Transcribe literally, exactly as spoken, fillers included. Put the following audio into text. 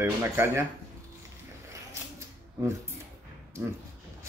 Una caña. Mm. Mm.